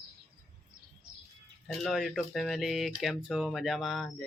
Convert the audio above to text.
Hello YouTube family, કેમ છો? મજામાં? જય.